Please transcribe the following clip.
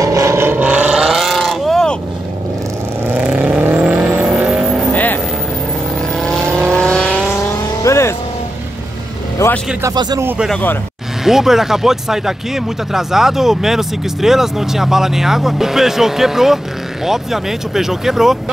Oh! É. Beleza. Eu acho que ele tá fazendo Uber agora. Uber acabou de sair daqui, muito atrasado, menos 5 estrelas, não tinha bala nem água. O Peugeot quebrou, obviamente o Peugeot quebrou.